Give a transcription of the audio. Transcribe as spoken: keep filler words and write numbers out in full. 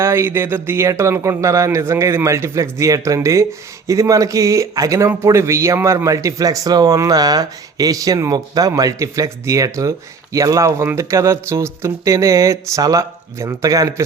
ఇదేదో థియేటర్ అనుకుంటున్నారా? నిజంగా ఇది మల్టీప్లెక్స్ థియేటర్ అండి. ఇది మనకి అగనంపూడి విఎంఆర్ మల్టీప్లెక్స్లో ఉన్న ఏషియన్ ముక్త మల్టీప్లెక్స్ థియేటర్. ఎలా ఉంది కదా, చూస్తుంటేనే చాలా వింతగా అనిపిస్తుంది.